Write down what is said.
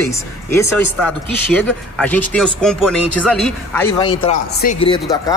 Esse é o estado que chega, a gente tem os componentes ali, aí vai entrar segredo da casa.